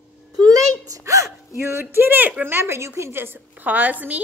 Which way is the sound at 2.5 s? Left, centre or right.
Right.